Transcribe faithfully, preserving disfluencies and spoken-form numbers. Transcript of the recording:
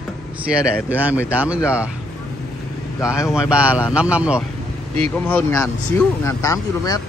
Xe để từ hai mười tám đến giờ, giờ hai không hai ba là năm năm rồi. Đi có hơn ngàn xíu, ngàn tám ki lô mét.